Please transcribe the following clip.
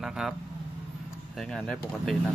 นะครับ ใช้งานได้ปกตินะ